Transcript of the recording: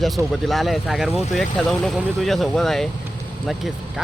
सोबतीला आलाय सागर भाऊ, तू एकटा जाऊ नको, मी तुझ्यासोबत आहे नक्कीच. काय?